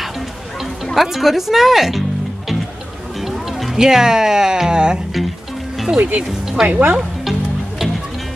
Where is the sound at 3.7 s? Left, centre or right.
Centre.